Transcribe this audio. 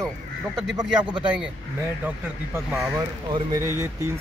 Doctor Deepak ji आपको बताएंगे। मैं डॉक्टर दीपक महावर और मेरे ये तीन